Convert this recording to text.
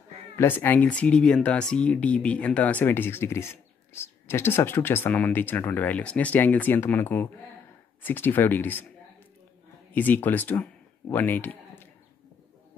Plus angle CDB ఎంత, CDB ఎంత 76 degrees. Just substitute చేస్తున్నాం అంతే ఇచ్చినటువంటి values. Next angle C ఎంత మనకు 65 degrees is equals to 180.